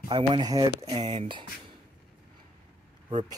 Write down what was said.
I went ahead and replaced.